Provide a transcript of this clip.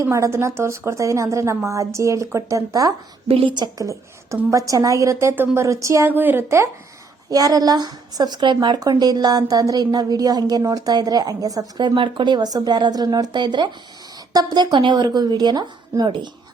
ಮಾಡೋದನ್ನ ತೋರಿಸ್ಕೊಡ್ತಾ ಇದ್ದೀನಿ. ಅಂದರೆ ನಮ್ಮ ಅಜ್ಜಿ ಹೇಳಿಕೊಟ್ಟಂಥ ಬಿಳಿ ಚಕ್ಕಲಿ ತುಂಬ ಚೆನ್ನಾಗಿರುತ್ತೆ, ತುಂಬ ರುಚಿಯಾಗೂ ಇರುತ್ತೆ. ಯಾರೆಲ್ಲ ಸಬ್ಸ್ಕ್ರೈಬ್ ಮಾಡ್ಕೊಂಡಿಲ್ಲ ಅಂತ ಅಂದರೆ, ಇನ್ನೂ ವಿಡಿಯೋ ಹಾಗೆ ನೋಡ್ತಾ ಇದ್ರೆ ಹಂಗೆ ಸಬ್ಸ್ಕ್ರೈಬ್ ಮಾಡ್ಕೊಳ್ಳಿ. ಹೊಸಬ್ರು ಯಾರಾದರೂ ನೋಡ್ತಾ ಇದ್ದರೆ ತಪ್ಪದೆ ಕೊನೆವರೆಗೂ ವಿಡಿಯೋನ ನೋಡಿ.